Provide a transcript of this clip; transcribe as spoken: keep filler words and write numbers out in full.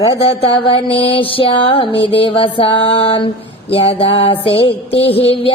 వరద తవ నేష్యామి దివసాన్ యదా శక్తిః.